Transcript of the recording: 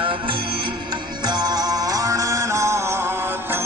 प्राणनाथं।